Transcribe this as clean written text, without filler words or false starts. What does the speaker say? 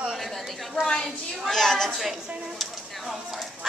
Ryan, do you want Yeah, that's right. Oh, I'm sorry.